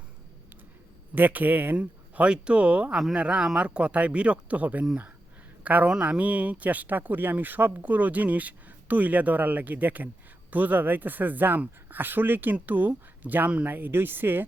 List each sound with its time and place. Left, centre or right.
1.1 s speech: right